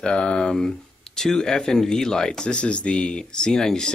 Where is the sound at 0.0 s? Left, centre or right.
Left.